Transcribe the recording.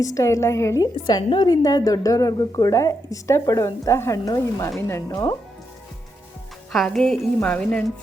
ಇಷ್ಟ ಇಲ್ಲ ಹೇಳಿ? ಸಣ್ಣವರಿಂದ ದೊಡ್ಡೋರ್ವರೆಗೂ ಕೂಡ ಇಷ್ಟಪಡುವಂಥ ಹಣ್ಣು ಈ ಮಾವಿನ ಹಣ್ಣು. ಹಾಗೆ ಈ ಮಾವಿನ ಹಣ್ಣು.